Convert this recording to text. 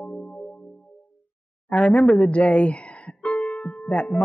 I remember the day that